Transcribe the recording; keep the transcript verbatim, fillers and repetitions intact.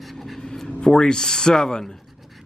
forty-seven.